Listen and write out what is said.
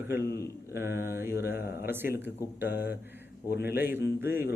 இவரை அரசியலுக்கு கூப்பிட்ட ஒரு நிலை இருந்து இவர்.